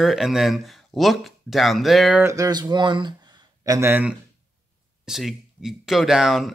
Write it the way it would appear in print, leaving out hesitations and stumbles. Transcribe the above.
And then look down there, there's one. And then, so you go down.